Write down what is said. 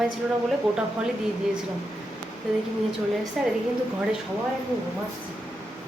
ছিল না বলে গোটা ফলই দিয়ে দিয়েছিলাম। তো এদিকে নিয়ে চলে এসেছে। আর এদিকে কিন্তু ঘরে সবাই এখন ঘুমাচ্ছে।